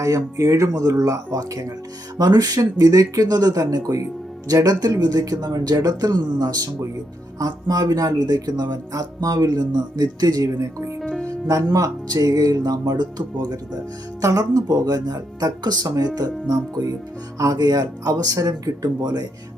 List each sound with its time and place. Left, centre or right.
0.0 s speech: right